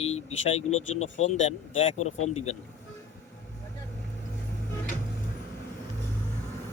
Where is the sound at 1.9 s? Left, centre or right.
Left.